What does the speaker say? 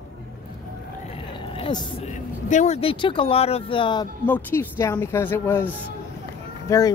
They took a lot of the motifs down because it was very